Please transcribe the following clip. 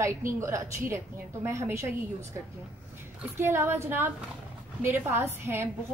Brightening और अच्छी रहती हैं, तो मैं हमेशा ये यूज़ करती हूँ। इसके अलावा जनाब मेरे पास हैं बहुत।